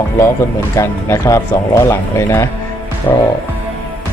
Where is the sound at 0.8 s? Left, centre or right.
Left.